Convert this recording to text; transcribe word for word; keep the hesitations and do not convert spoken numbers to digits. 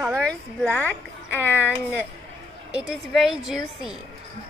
Color is black and it is very juicy.